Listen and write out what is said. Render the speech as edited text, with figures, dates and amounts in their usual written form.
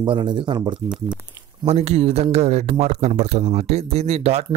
అనేది కనబడుతుంది. మనకి ఈ విధంగా రెడ్ మార్క్ కనబడుతుంది అన్నమాట. దీన్ని డాట్.